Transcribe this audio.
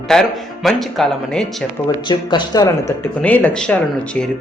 ఉంటారు. మంచి కాలమనే చెప్పవచ్చు. కష్టాలను తట్టుకుని లక్ష్యాలను చేరుకుంటారు.